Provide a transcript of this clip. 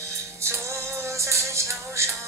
坐在桥上。